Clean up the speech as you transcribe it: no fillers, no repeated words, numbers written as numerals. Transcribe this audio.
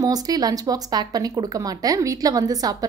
Mostly lunch box pack பண்ணி கொடுக்க மாட்டேன். வீட்டில் வந்து சாப்பிட்ற.